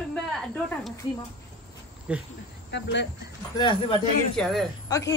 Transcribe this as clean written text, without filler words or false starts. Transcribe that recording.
မ့ၢ်အဒိတၢ်ဂီၤသံမး, တၢ်ဘျုး,